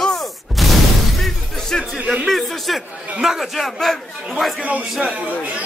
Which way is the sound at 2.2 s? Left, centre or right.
Centre.